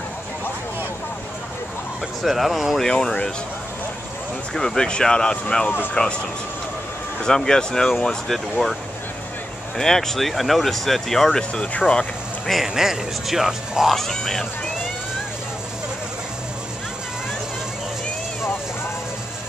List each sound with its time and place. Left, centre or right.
2.2 s speech: centre
2.9 s speech: centre
4.6 s speech: centre
7.2 s speech: centre
9.8 s speech: centre
11.5 s speech: left
12.4 s speech: centre
13.9 s speech: centre